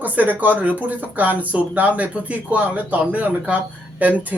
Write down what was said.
เกษตรกรหรือผู้ที่ต้องการสูบน้ำในพื้นที่กว้างและต่อเนื่องนะครับ n t